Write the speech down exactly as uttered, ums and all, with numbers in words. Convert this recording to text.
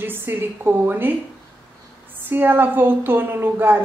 De silicone. Se ela voltou no lugar.